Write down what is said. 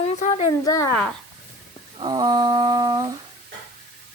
똥살인데.